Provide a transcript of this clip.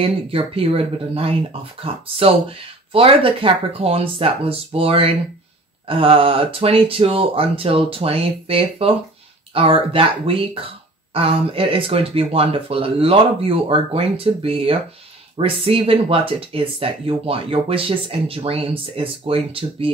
Your period with the Nine of Cups. So for the Capricorns that was born 22 until 25th or that week, it is going to be wonderful. A lot of you are going to be receiving what it is that you want. Your wishes and dreams is going to be